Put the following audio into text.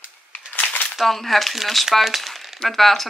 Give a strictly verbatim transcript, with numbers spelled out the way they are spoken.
Dan heb je een spuit met water.